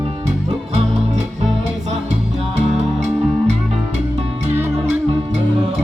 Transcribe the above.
ทุกคำที่เคยสัญญา เธอ